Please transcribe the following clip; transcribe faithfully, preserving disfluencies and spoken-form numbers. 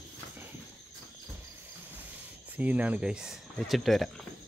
സീനാണ് ഗൈസ്, വെച്ചിട്ട് വരാം.